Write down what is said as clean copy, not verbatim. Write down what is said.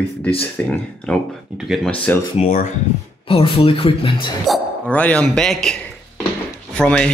With this thing. Nope. Need to get myself more powerful equipment. Alrighty, I'm back from a